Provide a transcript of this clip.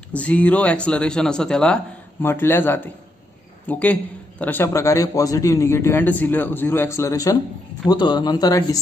Zero acceleration असं त्याला म्हटल्या जाते. ओके, तर अशा प्रकारे positive, negative and zero acceleration होतं. नंतर आहे.